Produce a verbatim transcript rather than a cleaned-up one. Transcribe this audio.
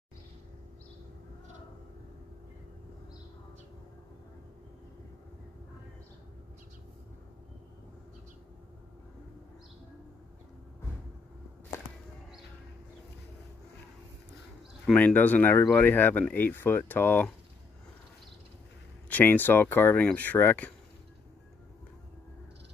I mean, doesn't everybody have an eight foot tall chainsaw carving of Shrek?